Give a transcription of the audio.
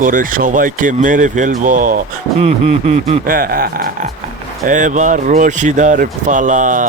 করে সবাইকে মেরে ফেলবো। এবার রশিদার পালা।